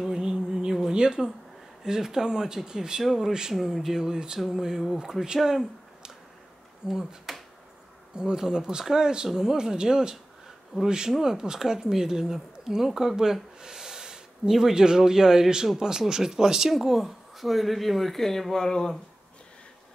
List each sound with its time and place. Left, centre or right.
0.0 s music: right
0.9 s speech: right
1.8 s speech: centre
3.5 s speech: centre
6.9 s speech: right
8.2 s speech: right
11.1 s speech: centre
16.7 s speech: centre